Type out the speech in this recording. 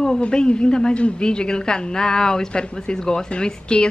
Povo, bem-vindo a mais um vídeo aqui no canal. Espero que vocês gostem. Não esqueçam.